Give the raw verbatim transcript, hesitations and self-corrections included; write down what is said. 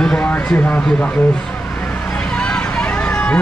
People aren't too happy about this.